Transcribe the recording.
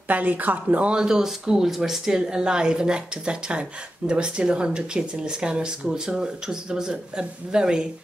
Ballycotton, all those schools were still alive and active that time. And there were still 100 kids in Liscannor School. So there was a very